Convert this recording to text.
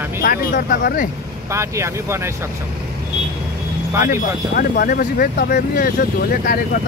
Party दर्ता गर्ने, party हामी बनाइसक्छौँ। अनि भनेपछि फेरि तपाईँ पनि यसो झोले कार्यकर्ता।